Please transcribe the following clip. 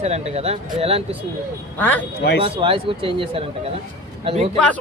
చేశారంట కదా, అది ఎలా అనిపిస్తుంది మీకు? Big boss voice కూడా చేంజ్ చేశారంట కదా, అది ఓకే? Big Boss.